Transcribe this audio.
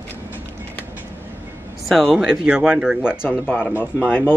So if you're wondering what's on the bottom of my